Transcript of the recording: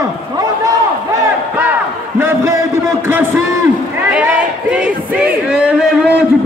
On n'en veut pas. La vraie démocratie, Elle est ici. Elle est loin du